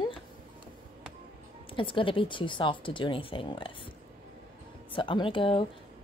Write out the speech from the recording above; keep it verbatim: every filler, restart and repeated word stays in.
It's gonna be too soft to do anything with. So I'm gonna go.